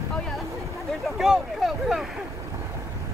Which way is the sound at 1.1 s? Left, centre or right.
Centre.